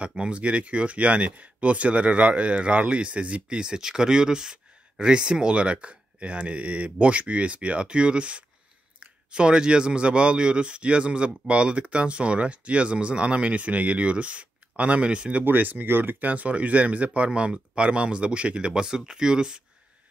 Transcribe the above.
Takmamız gerekiyor. Yani dosyaları RAR'lı ise, zipli ise çıkarıyoruz. Resim olarak yani boş bir USB'ye atıyoruz. Sonra cihazımıza bağlıyoruz. Cihazımıza bağladıktan sonra cihazımızın ana menüsüne geliyoruz. Ana menüsünde bu resmi gördükten sonra üzerimize parmağımızla bu şekilde basılı tutuyoruz.